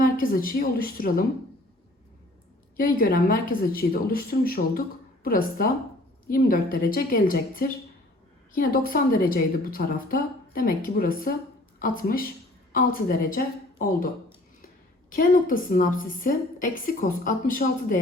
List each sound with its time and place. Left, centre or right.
0.0 s a woman's voice: left
2.7 s a woman's voice: left
15.1 s a woman's voice: left